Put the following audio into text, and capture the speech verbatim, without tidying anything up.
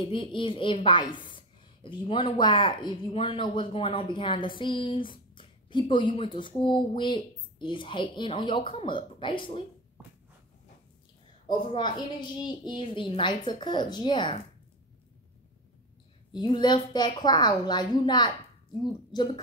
It is advice. If you wonder why, if you wanna know what's going on behind the scenes, people you went to school with is hating on your come up, basically. Overall energy is the Knight of Cups. Yeah. You left that crowd. Like, you not, you, just because.